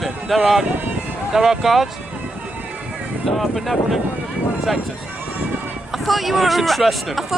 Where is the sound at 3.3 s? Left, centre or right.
Centre.